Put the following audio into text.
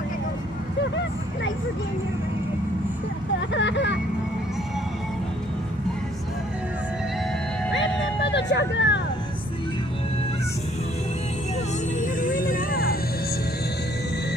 Rim them mother trucker! Rim it up.